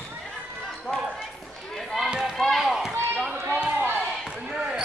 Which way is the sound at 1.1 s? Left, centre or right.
Centre.